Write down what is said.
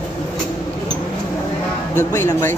Gagmay lang ba?